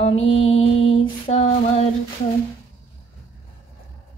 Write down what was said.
Swami Samarth.